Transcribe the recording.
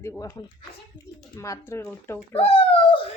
দিব এখন, মাত্র রোদটা উঠলো।